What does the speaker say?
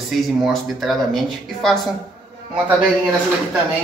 Vocês e mostro detalhadamente e façam uma tabelinha dessa daqui também.